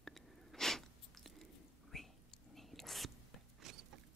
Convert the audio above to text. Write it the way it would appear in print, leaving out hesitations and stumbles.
We need space.